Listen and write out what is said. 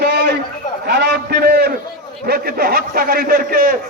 সালাউদ্দিনের প্রকৃত হত্যাকারীদেরকে।